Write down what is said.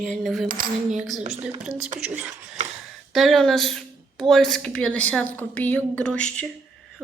Не вимкнені, як завжди, в принципі, щось. Далі у нас польські 50 копійок гроші.